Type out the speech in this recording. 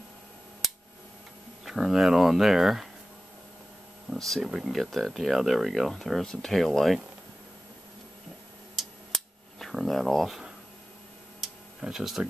Turn that on there. Let's see if we can get that. Yeah, there we go. There's the tail light. Turn that off. That's just a